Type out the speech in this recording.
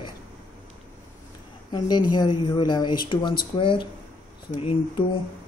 And then here you will have H21 square, so into